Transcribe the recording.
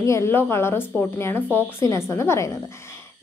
Yellow colour സ്പോട്ടിനെയാണ് ഫോക്സിനെസ് എന്ന് പറയുന്നത്.